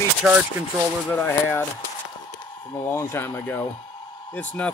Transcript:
Charge controller that I had from a long time ago. It's nothing.